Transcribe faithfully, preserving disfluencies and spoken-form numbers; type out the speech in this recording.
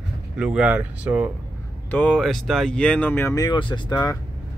lugar. So, todo está lleno, mis amigos, está.